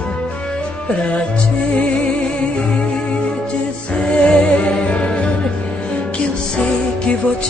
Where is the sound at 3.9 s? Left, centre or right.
Left.